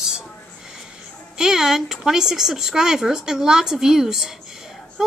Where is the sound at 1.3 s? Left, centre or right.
Centre.